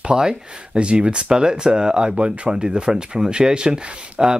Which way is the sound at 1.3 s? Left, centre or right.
Centre.